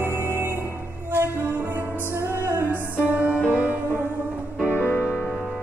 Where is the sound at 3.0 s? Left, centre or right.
Right.